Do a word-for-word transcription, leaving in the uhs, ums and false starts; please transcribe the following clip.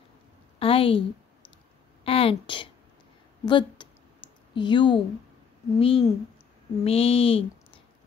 I, ant, with, you, me, may.